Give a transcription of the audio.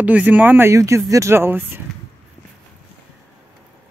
Зима на юге сдержалась.